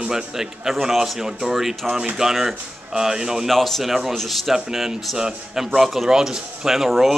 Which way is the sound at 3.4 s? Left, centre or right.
Centre.